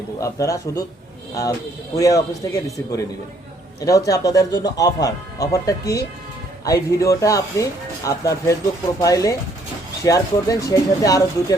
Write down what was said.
দেবো। আপনারা শুধু কুরিয়ার অফিস থেকে রিসিভ করে নেবেন। এটা হচ্ছে আপনাদের জন্য অফার। অফারটা কি? এই ভিডিওটা আপনি আপনার ফেসবুক প্রোফাইলে শেয়ার করবেন, সেই সাথে আরও দুইটা।